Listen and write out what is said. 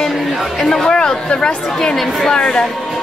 In the world, the Rustic Inn in Florida.